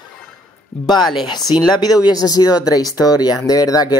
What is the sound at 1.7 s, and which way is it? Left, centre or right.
Speech, left.